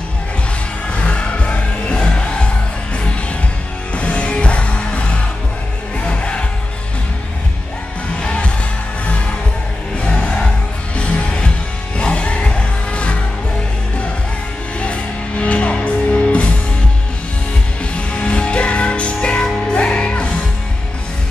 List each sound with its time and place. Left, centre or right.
0.9 s music: left
3.9 s music: left
8.2 s music: left
9.9 s a sound: centre
11.0 s music: left
14.8 s music: left
17.9 s music: left